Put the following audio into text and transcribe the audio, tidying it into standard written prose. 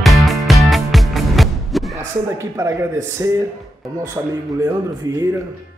Passando aqui para agradecer ao nosso amigo Leandro Vieira.